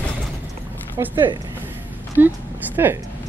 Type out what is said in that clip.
What's that? What's that?